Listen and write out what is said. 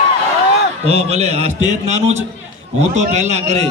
તો ભલે આ સ્ટેજ નાનું જ, હું તો પહેલા કરી.